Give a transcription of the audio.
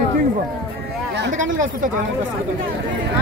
அந்த கண்ணில் காசு கொடுத்தா.